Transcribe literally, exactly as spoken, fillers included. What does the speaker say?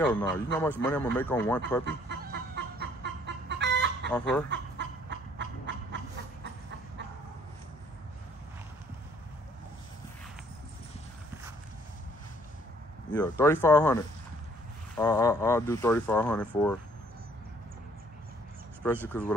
Hell no. You know how much money I'm gonna make on one puppy? Off her? Yeah, thirty-five hundred. I, I, I'll do thirty-five hundred for her. Especially 'cause what